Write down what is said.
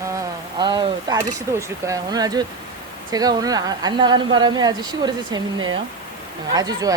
아우, 또 아저씨도 오실 거야. 오늘 아주 제가 오늘 안 나가는 바람에 아주 시골에서 재밌네요. 아주 좋아요.